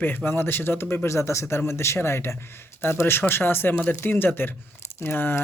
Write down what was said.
বাংলাদেশে যত পেঁপের জাত আছে তার মধ্যে সেরা এটা। তারপরে শশা আছে আমাদের তিন জাতের।